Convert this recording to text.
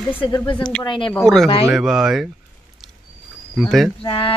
गोसो गोरबोजों बरायनाय बावहरबाय। ओमफ्राय।